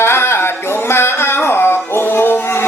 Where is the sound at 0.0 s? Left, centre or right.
Left.